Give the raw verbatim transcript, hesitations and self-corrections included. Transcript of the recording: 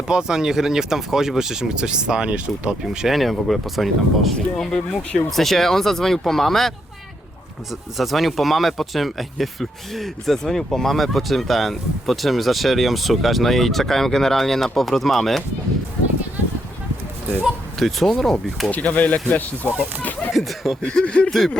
Po co on niech, niech tam wchodzi, bo jeszcze się mu coś stanie, jeszcze utopi mu się. Ja nie wiem w ogóle, po co oni tam poszli. On by mógł się W sensie on zadzwonił po mamę. Z- zadzwonił po mamę, po czym. Ej, nie flu- Zadzwonił po mamę, po czym ten. Po czym zaczęli ją szukać, no i czekają generalnie na powrót mamy. Ty, ty co on robi, chłop? Ciekawe, ile kleszczy złapał. Ty,